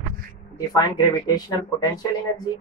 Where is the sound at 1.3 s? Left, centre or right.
Centre.